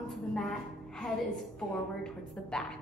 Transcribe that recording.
Onto the mat, head is forward towards the back.